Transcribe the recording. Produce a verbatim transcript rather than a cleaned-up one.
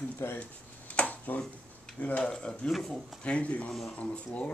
Pay. So it did a, a beautiful painting on the, on the floor.